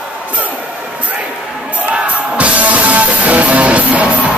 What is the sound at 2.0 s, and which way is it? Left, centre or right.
Music, right.